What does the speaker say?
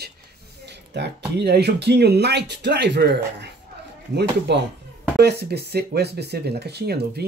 Tá aqui, aí joguinho Night Driver. Muito bom. USB-C vem na caixinha, novinho.